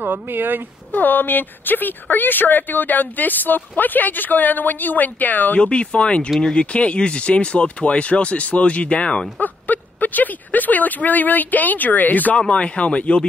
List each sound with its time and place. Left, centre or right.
0.0 s speech: right
0.9 s speech: left
5.6 s speech: left
9.4 s speech: left
12.4 s speech: left